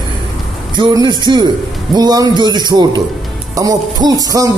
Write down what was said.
Görünür ki, bunların gözü kordur. Amma pul çıxan.